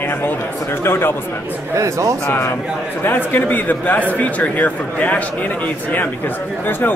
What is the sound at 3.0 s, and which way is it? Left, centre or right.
Speech, left.